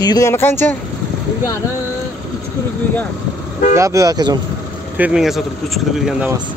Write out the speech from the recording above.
Yurgani qancha? Yurgani 3 круг yurgan. Gap yo'q, akajon. 4000 ga sotilibdi, 3 круг yurgan Damas.